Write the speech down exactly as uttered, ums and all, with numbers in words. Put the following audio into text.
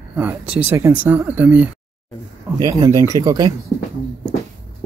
Alright, two seconds now. Let me. Yeah, and then click OK.